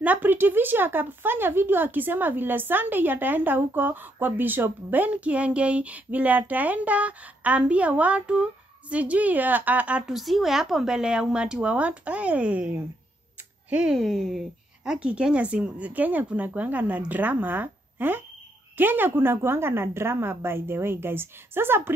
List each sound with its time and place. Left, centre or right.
0.0 s a woman's voice: right
10.0 s speech: centre; by 12.7 s right
13.9 s speech: centre
14.9 s a woman's voice: right